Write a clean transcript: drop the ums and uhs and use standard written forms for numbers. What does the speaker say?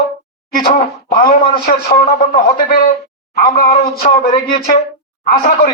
কিছু ভালো মানুষের শরণাপন্ন হতে পেরে আমরা আরো উৎসাহ বেড়ে গিয়েছে। আশা করি।